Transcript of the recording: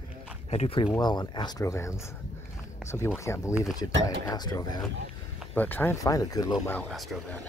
I do pretty well on Astrovans. Some people can't believe that you'd buy an Astrovan, but try and find a good low mile Astrovan.